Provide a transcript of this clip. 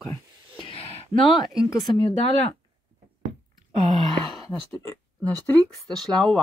No, in ko sem jo dala na štrik, sta šla v